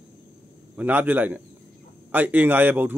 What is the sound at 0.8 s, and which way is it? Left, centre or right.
A man's voice, right.